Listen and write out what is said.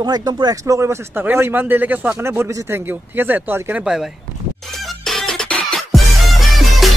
একদম পুৰা এক্সপ্ল'ৰ কৰিব চেষ্টা কৰিম। আৰু ইমান দেৰিলৈকে চোৱাৰ কাৰণে বহুত বেছি thank you, ঠিক আছে? তো আজি কাৰণে বাই বাই।